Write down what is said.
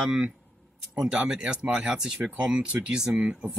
Und damit erstmal herzlich willkommen zu diesem